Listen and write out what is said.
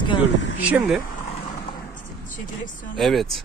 Görüldü. Şimdi Şey, direksiyon. Evet.